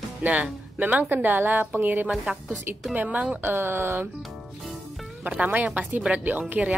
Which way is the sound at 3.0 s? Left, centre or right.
Right.